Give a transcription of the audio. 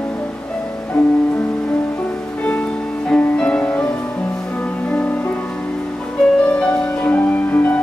(no speech)